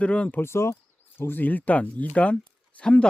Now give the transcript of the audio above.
들은 벌써 여기서 1단, 2단, 3단.